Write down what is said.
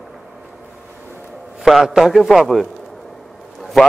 Fa ataf ke fa apa? Fa.